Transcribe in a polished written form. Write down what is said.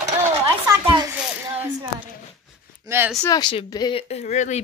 Oh, I thought that was it. No, it's not it. Man, this is actually big, really.